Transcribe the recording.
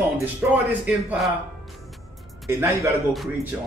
Gonna destroy this empire, and now you got to go create your